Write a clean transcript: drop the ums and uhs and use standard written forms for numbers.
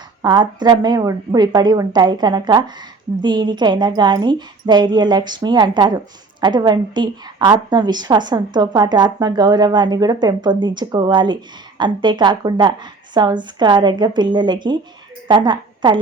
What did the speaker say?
మాత్రమే ముడిపడి ఉంటాయి కనుక దీనికైనా కానీ ధైర్యలక్ష్మి అంటారు. అటువంటి ఆత్మవిశ్వాసంతో పాటు ఆత్మగౌరవాన్ని కూడా పెంపొందించుకోవాలి. అంతేకాకుండా సంస్కారంగా పిల్లలకి తన తల్లి.